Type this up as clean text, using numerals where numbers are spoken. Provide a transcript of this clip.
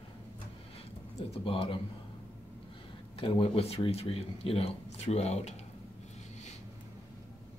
At the bottom. Kind of went with 3, 3, and, you know, throughout.